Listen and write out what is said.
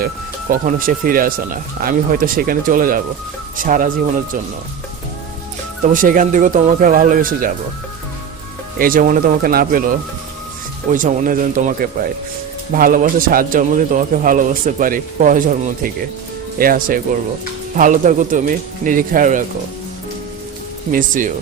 কখনো সে ফিরে আসে না। আমি হয়তো সেখানে চলে যাব সারা জীবনের জন্য, তবে সেখান থেকেও তোমাকে ভালোবেসে যাব। এই জীবনে তোমাকে না পেলেও ওই জীবনে যেন তোমাকে পাই। ভালোবাসা সাত জন্ম দিয়ে তোমাকে ভালোবাসতে পারি পরের জন্ম থেকে, এ আশাই করবো। ভালো থাকো তুমি, নিজে খেয়াল রাখো। Miss you.